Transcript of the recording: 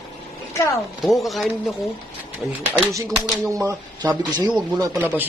Ikaw. Oo, kakain din ako. Ayusin ko muna yung mga... Sabi ko sa'yo, huwag mo na palabas.